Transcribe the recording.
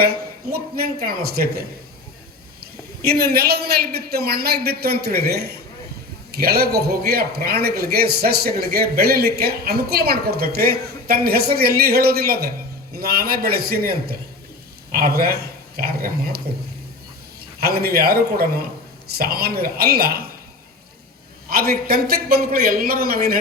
ಮುತ್ನಂಗೆ ಕಾಣಿಸ್ತೈತೆ. ಇನ್ನು ನೆಲದ ಮೇಲೆ ಬಿತ್ತು, ಮಣ್ಣಾಗ ಬಿತ್ತು ಅಂತೇಳಿದ್ರೆ ಕೆಳಗೆ ಹೋಗಿ ಆ ಪ್ರಾಣಿಗಳಿಗೆ, ಸಸ್ಯಗಳಿಗೆ ಬೆಳಿಲಿಕ್ಕೆ ಅನುಕೂಲ ಮಾಡಿಕೊಡ್ತೈತೆ. ತನ್ನ ಹೆಸರು ಎಲ್ಲಿ ಹೇಳೋದಿಲ್ಲ, ಅದು ನಾನೇ ಬೆಳೆಸೀನಿ ಅಂತ. ಆದ್ರೆ ಕಾರ್ಯ ಮಾಡ್ತೈತೆ. ಹಂಗೆ ನೀವು ಯಾರು ಕೂಡ ಸಾಮಾನ್ಯರು ಅಲ್ಲ. ಆದ್ರೆ ಈಗ 10th ಬಂದ ಕೂಡ ಎಲ್ಲರೂ ನಾವೇನು.